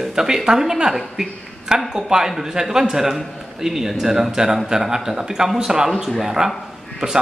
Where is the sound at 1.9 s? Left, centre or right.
Centre.